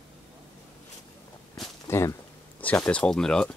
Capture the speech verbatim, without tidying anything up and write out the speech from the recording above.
Damn, it's got this holding it up.